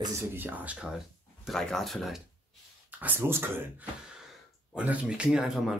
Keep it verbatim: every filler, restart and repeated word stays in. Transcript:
Es ist wirklich arschkalt. Drei Grad vielleicht. Was ist los, Köln? Und dachte ich mir, ich klingel einfach mal.